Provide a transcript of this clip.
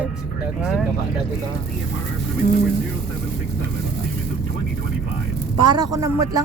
Nagsino ka dati ka. Para ko namot lang.